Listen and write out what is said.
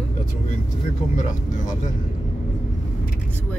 Jag tror inte vi kommer rätt nu heller. สวย.